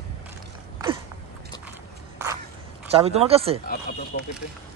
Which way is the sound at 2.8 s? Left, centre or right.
Centre.